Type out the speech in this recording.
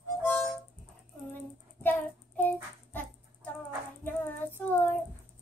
And there is a dinosaur.